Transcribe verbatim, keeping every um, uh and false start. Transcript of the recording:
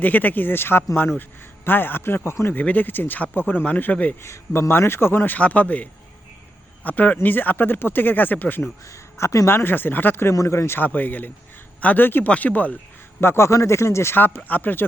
দেখে থাকি যে সাপ মানুষ। ভাই, আপনারা কখনো ভেবে দেখেছেন সাপ কখনো মানুষ হবে বা মানুষ কখনো সাপ হবে? আপনারা নিজে, আপনাদের প্রত্যেকের কাছে প্রশ্ন, আপনি মানুষ আছেন, হঠাৎ করে মনে করেন সাপ হয়ে গেলেন, আদৌ কি পসিবল? বা কখনো দেখলেন যে সাপ আপনার চোখে